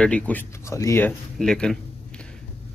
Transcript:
آلریڈی کچھ خالی ہے، لیکن۔